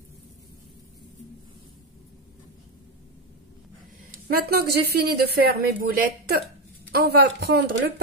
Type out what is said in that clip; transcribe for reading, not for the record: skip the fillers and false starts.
Maintenant que j'ai fini de faire mes boulettes, on va prendre le